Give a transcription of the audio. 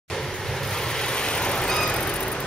(no speech)